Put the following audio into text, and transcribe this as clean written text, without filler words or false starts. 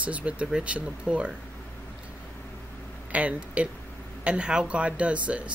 With the rich and the poor, and how God does this.